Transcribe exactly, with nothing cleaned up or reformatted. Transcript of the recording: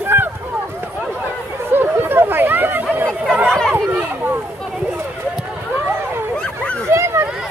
Dawaj.